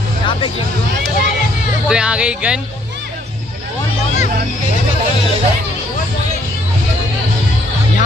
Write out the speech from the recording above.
यहाँ पे game zone, तो यहाँ आ गई गन।